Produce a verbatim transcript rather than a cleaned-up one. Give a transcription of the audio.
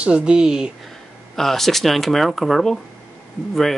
This is the uh, sixty-nine Camaro convertible. Very